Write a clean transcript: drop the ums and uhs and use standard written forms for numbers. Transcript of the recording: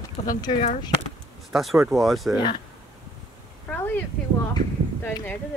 Within 2 hours. So that's where it was there. Yeah. Probably if you walk down there to the